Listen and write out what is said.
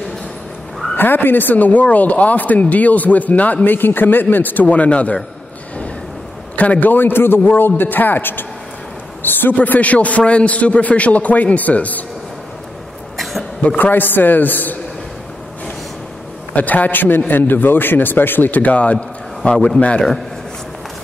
Happiness in the world often deals with not making commitments to one another, kind of going through the world detached, superficial friends, superficial acquaintances. But Christ says attachment and devotion, especially to God, are what matter.